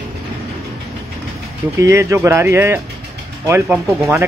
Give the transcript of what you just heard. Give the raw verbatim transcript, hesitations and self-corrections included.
क्योंकि ये जो गरारी है ऑयल पंप को घुमाने।